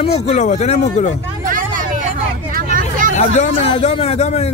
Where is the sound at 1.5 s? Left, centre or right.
Right.